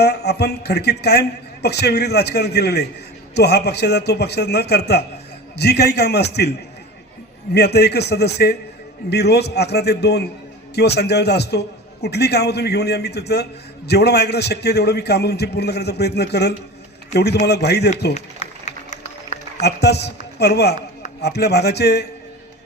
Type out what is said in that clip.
आपण खडकीत कायम पक्षविरोधी राजकारण केलेलं आहे. तो हा पक्षाचा, तो पक्षाचा न करता जी काही कामं असतील, मी आता एकच सदस्य आहे. मी रोज 11 ते 2 किंवा संध्याकाळचा असतो. कुठली कामं तुम्ही घेऊन या, मी तिथं जेवढं माझ्याकडं शक्य आहे तेवढं मी कामं तुमची पूर्ण करण्याचा प्रयत्न करेल, तेवढी तुम्हाला ग्वाही देतो. आत्ताच परवा आपल्या भागाचे.